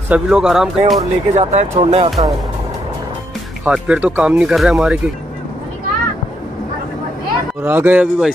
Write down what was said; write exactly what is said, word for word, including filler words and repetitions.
सभी लोग आराम करें और लेके जाता है, छोड़ने आता है। हाथ पैर तो काम नहीं कर रहे हमारे क्योंकि। और आ गए अभी भाई।